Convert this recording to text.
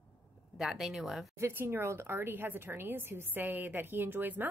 That they knew of. The 15-year-old already has attorneys who say that he enjoys mouth